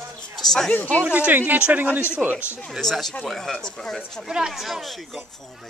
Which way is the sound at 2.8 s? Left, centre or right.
Centre.